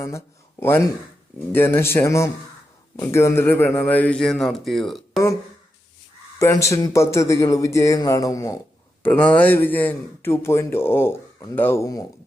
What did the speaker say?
വൻ ജനക്ഷേമം മുഖ്യമന്ത്രി പിണറായി വിജയൻ നടത്തിയത്. പെൻഷൻ പദ്ധതികൾ വിജയം കാണുമോ? പിണറായി വിജയൻ 2.0 ഉണ്ടാകുമോ?